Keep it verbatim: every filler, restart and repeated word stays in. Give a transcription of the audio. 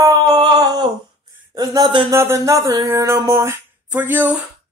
There's nothing, nothing, nothing here no more for you.